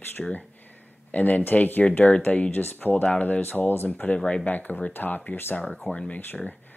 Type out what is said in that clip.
Mixture. And then take your dirt that you just pulled out of those holes and put it right back over top your sour corn mixture.